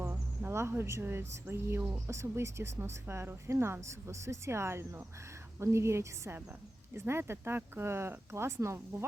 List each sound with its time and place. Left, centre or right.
0.1 s a woman's voice: right